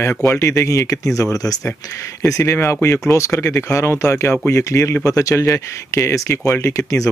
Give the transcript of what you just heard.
Quality देखिए ये कितनी ज़बरदस्त है। इसीलिए मैं आपको ये क्लोज़ करके दिखा रहा हूँ ताकि आपको ये क्लियरली पता चल जाए कि इसकी क्वालिटी कितनी।